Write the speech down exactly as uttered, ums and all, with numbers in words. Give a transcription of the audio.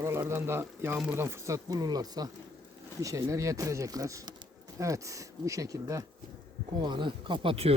Oralardan da yağmurdan fırsat bulurlarsa bir şeyler getirecekler. Evet, bu şekilde kovanı kapatıyorum.